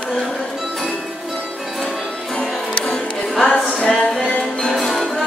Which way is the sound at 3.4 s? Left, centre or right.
Centre.